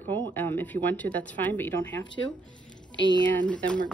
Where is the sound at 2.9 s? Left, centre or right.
Left.